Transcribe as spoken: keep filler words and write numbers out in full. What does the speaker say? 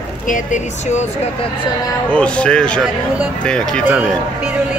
Que é delicioso, que é o tradicional. Ou seja, marula, tem aqui também. Pirulito.